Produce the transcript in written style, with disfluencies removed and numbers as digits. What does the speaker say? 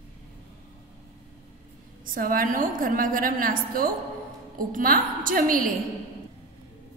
સવારનો ગરમા ગરમ નાસ્તો ઉપમા જમી લે.